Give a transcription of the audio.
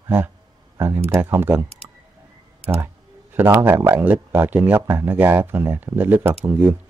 Ha, chúng ta không cần. Rồi sau đó các bạn click vào trên góc này, nó ra phần này, chúng ta click vào phần ghim.